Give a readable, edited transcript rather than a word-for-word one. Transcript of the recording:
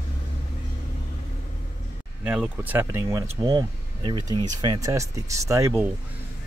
Now look what's happening when it's warm. Everything is fantastic, stable.